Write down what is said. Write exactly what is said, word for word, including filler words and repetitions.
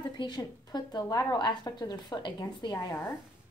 The patient put the lateral aspect of their foot against the I R.